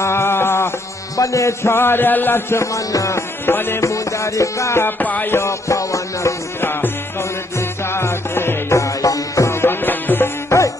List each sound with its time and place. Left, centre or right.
0.0 s a sound: left
1.1 s a man's voice: left
2.5 s music: left
3.4 s a man's voice: left
3.8 s music: left
4.8 s music: left
5.3 s music: left
6.6 s music: left
9.6 s music: left